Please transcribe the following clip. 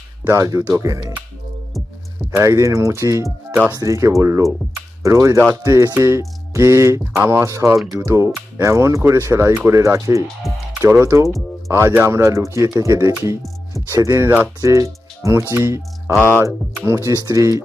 তার জুতো কেনে। একদিন মুচি তার স্ত্রীকে বলল, রোজ রাত্রে এসে কে আমার সব জুতো এমন করে সেলাই করে রাখে? চলো তো আজ আমরা লুকিয়ে থেকে দেখি। সেদিন রাত্রে মুচি আর মুচি স্ত্রী।